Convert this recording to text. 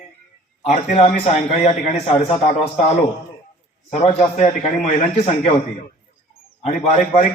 आरतीला आम्ही सायंकाळी या ठिकाणी 7:30-8 वाजता आलो. सर्वात जास्त या ठिकाणी महिलांची संख्या होती आणि बारीक बारीक.